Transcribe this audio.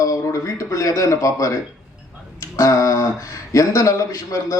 அவரோட வீட்டு பிள்ளையாக தான் என்னை பார்ப்பாரு. எந்த நல்ல விஷயமா இருந்தாலும்.